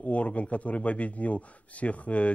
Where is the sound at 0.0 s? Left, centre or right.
Left.